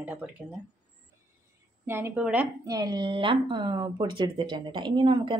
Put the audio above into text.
കേട്ടോ പൊടിക്കുന്നത്. ഞാനിപ്പോൾ ഇവിടെ എല്ലാം പൊടിച്ചെടുത്തിട്ടുണ്ട് കേട്ടോ. ഇനി നമുക്ക്